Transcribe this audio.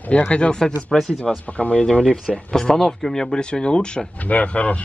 Я хотел, кстати, спросить вас, пока мы едем в лифте. Постановки у меня были сегодня лучше? Да, хорошие.